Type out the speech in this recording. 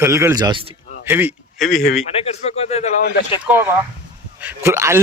ಕಲ್ಗಳು ಜಾಸ್ತಿ, heavy heavy heavy. ಮನೆ ಕಟ್ಸ್ಬೇಕು ಅಂತ ಇದ್ದಲ್ಲ, ಒಂದಷ್ಟು ಎತ್ಕೋ. ಅಲ್ಲಿ.